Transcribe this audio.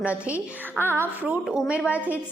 નથી. આ ફ્રૂટ ઉમેરવાથી જ.